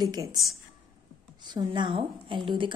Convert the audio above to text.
Duplicates. So now I'll do the